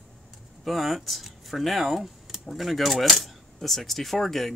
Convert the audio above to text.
But for now, we're going to go with the 64 gig.